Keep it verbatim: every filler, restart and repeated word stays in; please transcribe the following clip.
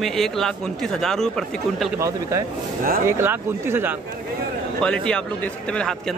में एक लाख उनतीस हज़ार रुपये प्रति क्विंटल के भाव से बिका है। एक लाख उनतीस हज़ार। क्वालिटी आप लोग देख सकते हैं मेरे हाथ के अंदर।